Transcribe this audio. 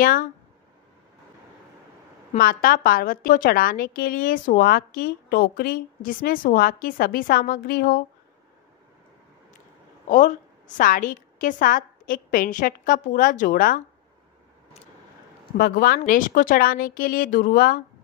माता पार्वती को चढ़ाने के लिए सुहाग की टोकरी जिसमें सुहाग की सभी सामग्री हो और साड़ी के साथ एक पैंट शर्ट का पूरा जोड़ा। भगवान गणेश को चढ़ाने के लिए दुर्वा।